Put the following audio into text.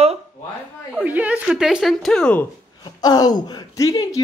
Why am I Oh yes, contestant 2. Oh, didn't you?